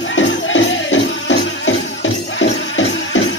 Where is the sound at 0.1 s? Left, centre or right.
Left.